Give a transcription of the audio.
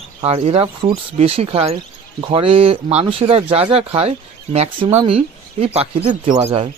আর এরা ফ্রুটস বেশি খায়। ঘরে মানুষেরা যা যা খায় ম্যাক্সিমামই এই পাখিদের দেওয়া যায়।